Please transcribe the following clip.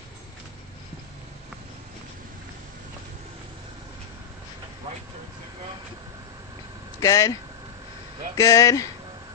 Right turn signal. Good. Left. Good.